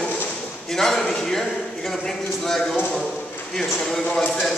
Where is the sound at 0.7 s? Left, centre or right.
Centre.